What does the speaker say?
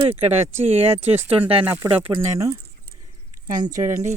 ఇక్కడ వచ్చి చూస్తుంటాను అప్పుడప్పుడు నేను. కానీ చూడండి.